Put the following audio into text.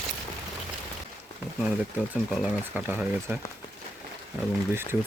আপনারা দেখতে পাচ্ছেন কলা গাছ কাটা হয়ে গেছে এবং বৃষ্টিও।